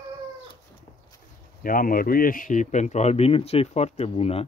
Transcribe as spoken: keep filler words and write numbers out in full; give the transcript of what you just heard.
Ea măruie și pentru albinuțe e foarte bună.